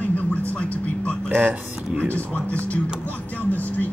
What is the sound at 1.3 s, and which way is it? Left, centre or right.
Speech, right.